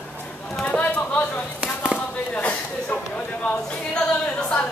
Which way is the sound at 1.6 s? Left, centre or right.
Centre.